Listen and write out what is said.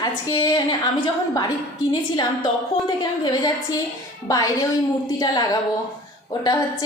আজকে মানে আমি যখন বাড়ি কিনেছিলাম তখন থেকে আমি ভেবে যাচ্ছি বাইরে ওই মূর্তিটা লাগাবো। ওটা হচ্ছে।